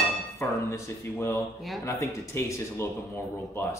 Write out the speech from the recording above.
firmness, if you will. Yeah. And I think the taste is a little bit more robust.